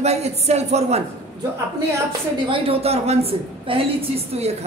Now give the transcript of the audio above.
By itself और one, जो अपने आप से डिवाइड होता है और वन से, पहली चीज तो ये।